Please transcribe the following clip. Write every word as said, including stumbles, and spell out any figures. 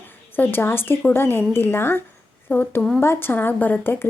So ಜಾಸ್ತಿ ಕೂಡ ನೆಂದಿಲ್ಲ. So ತುಂಬ ಚೆನ್ನಾಗಿ ಬರುತ್ತೆ.